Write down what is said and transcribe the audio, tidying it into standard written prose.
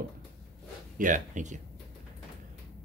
Yeah, thank you.